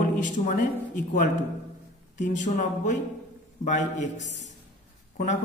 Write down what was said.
Is to মানে equal to 390 by x.